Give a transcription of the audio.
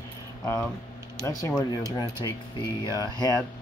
Next thing we're going to do is we're going to take the head.